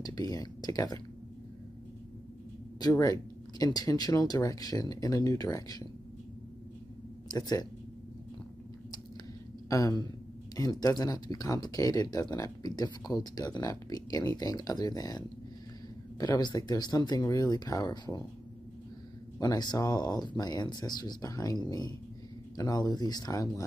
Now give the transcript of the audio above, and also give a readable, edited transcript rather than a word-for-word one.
Into being together. Direct, intentional direction in a new direction. That's it. And it doesn't have to be complicated. It doesn't have to be difficult. It doesn't have to be anything other than. But I was like, there's something really powerful when I saw all of my ancestors behind me and all of these timelines.